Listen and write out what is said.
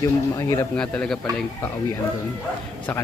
Yung mahirap nga talaga pala yung pauwian doon sa.